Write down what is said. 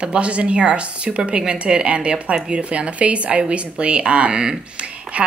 The blushes in here are super pigmented and they apply beautifully on the face. I recently had